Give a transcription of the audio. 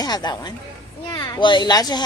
Have that one. Yeah. Well, Elijah.